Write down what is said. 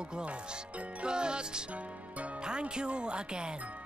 Gross. But... Thank you again.